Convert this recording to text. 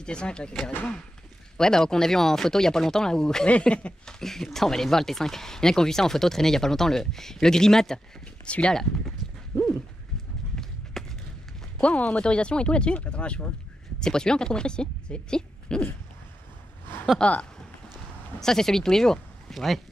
T5 là qui est derrière. Ouais, bah qu'on a vu en photo il y a pas longtemps là où. Oui. Attends, on va aller le voir le T5. Il y en a qui ont vu ça en photo traîner il y a pas longtemps, le gris mat. Celui-là là. Ouh. Quoi en motorisation et tout là-dessus? 180 chevaux. C'est pas celui-là en 4 roues motrices, si? Si. Si. Ça c'est celui de tous les jours. Ouais.